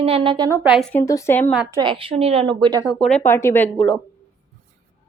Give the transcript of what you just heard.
নেন না কেন প্রাইস কিন্তু সেম, মাত্র 199 টাকা করে পার্টি ব্যাগগুলো।